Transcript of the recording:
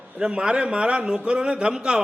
એટલે મારે મારા નોકરોને ધમકાવવા.